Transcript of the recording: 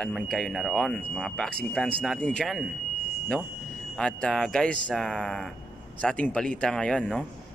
Man kayo naroon, mga boxing fans natin dyan, no? At guys, sa ating balita ngayon, no?